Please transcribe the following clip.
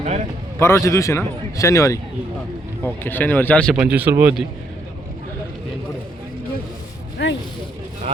परवाच्या दिवशी ना, शनिवारी. ओके, शनिवारी 425 रुपये होती.